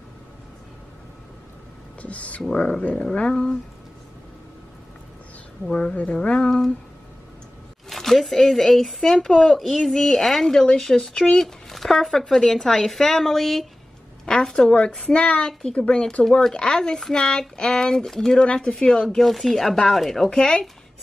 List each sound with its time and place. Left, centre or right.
2.0 s speech: left
5.7 s speech: centre
7.9 s speech: centre
14.2 s speech: centre